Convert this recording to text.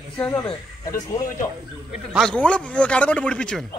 ആ സ്കൂള് കട കൊണ്ട് പിടിപ്പിച്ചു.